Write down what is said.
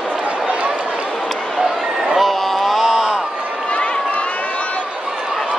อ๋อ